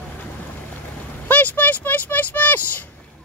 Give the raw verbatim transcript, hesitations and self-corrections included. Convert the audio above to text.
Push, push, push, push, push.